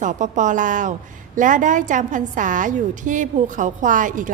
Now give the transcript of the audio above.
ปป.ลาว และได้จำพรรษาอยู่ที่ภูเขาควายอีก